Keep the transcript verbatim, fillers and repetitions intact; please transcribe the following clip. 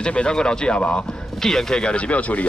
这袂当阁留这盒吧？既然客起来就是欲处理。